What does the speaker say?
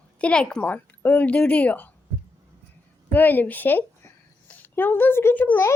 Direktman öldürüyor. Böyle bir şey. Yıldız gücüm ne?